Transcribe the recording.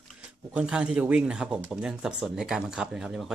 ค่อนข้างที่จะวิ่งนะครับผมยังสับสนในการบังคับนะครับยังไม่ค่อย